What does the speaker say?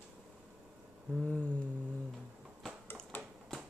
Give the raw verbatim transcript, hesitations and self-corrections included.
Mm.